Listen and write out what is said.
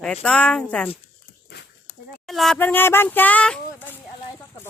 ไปต่อสัน หลอดเป็นไงบ้างจ๊ะ โอ้ยไม่มีอะไรสักกระ